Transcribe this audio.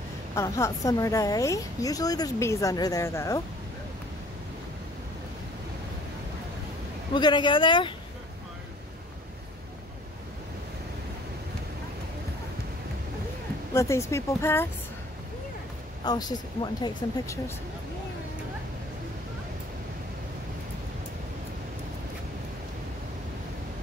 On a hot summer day. Usually there's bees under there though. We're gonna go there? Let these people pass? Oh, she's wanting to take some pictures.